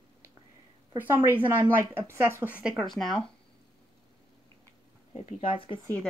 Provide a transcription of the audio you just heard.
For some reason, I'm like obsessed with stickers now. Hope you guys could see